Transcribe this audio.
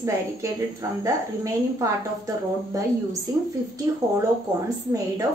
Barricaded from the remaining part of the road by using 50 hollow cones made of.